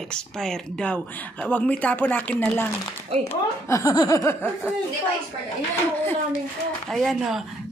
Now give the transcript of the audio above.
Expired daw. Huwag mo itapon, akin na lang. Uy! Hindi pa expired. Ayan ang ulamin ko. Ayan o.